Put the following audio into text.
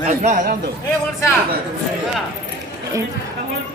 না।